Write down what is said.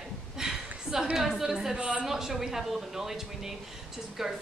So I sort of said, well, I'm not sure we have all the knowledge we need to go.